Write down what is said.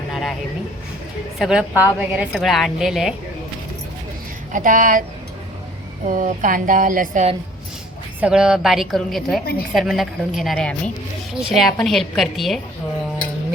बनवणार आहे मी. सगळं पाव वगैरे सगळं आणलेलं आहे. आता कांदा, लसण सगळं बारीक करून घेतोय, मिक्सरमधनं काढून घेणार आहे आम्ही. श्रेया पण हेल्प करते.